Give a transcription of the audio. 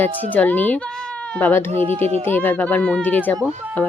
যাচ্ছি জল নিয়ে। বাবা ধুয়ে দিতে দিতে এবার বাবার মন্দিরে যাব। বাবার।